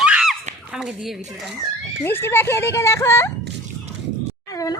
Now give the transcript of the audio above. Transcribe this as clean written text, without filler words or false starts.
আমাকে দিয়ে ভিডিওটা। মিষ্টি পাখি, এদিকে দেখো।